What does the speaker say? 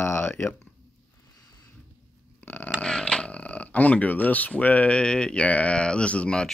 Yep. I want to go this way. Yeah, this is much